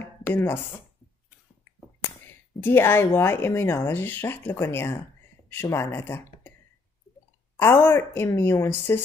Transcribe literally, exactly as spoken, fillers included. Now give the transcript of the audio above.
بالنص. D I Y immunology شرحت لكم إياها شو معناتها. Our immune system.